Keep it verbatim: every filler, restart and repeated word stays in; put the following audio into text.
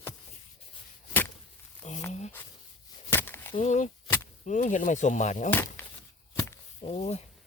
อืม อืม อืมเห็ดไม่สมบาทเนี่ยเอ้า โอ้ย